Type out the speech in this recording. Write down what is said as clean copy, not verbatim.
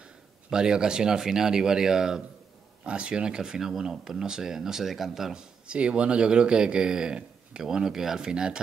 Varias ocasiones al final y varias acciones que al final, bueno, pues no se decantaron. Sí, bueno, yo creo que bueno, que al final.